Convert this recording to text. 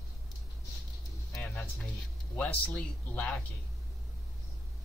Man, that's neat. Wesley Lackey.